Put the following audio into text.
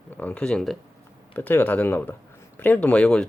안 켜지는데? 배터리가 다 됐나 보다. 프레임도 뭐 이거.